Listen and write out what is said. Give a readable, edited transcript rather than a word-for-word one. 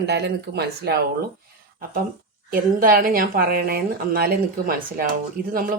കണ്ടാലേ നിങ്ങൾക്ക് മനസ്സിലാവുള്ളൂ. അപ്പം എന്താണ് ഞാൻ പറയണതെന്ന് എന്നാലേ നിങ്ങൾക്ക് മനസ്സിലാവുള്ളൂ. ഇത് നമ്മൾ.